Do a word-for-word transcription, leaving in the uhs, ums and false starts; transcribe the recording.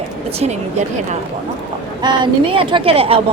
သီချင်းတွေလူပြတ်ထည့်ထားတာပေါ့နော်ဟုတ်အဲနင်းနေကထွက်ခဲ့တဲ့ album.